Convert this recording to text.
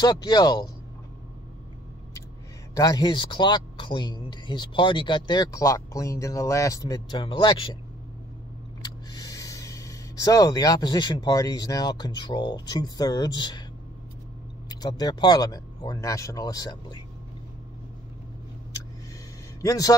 Suk-yeol got his clock cleaned. His party got their clock cleaned in the last midterm election. So the opposition parties now control 2/3 of their parliament or National Assembly. Yoon.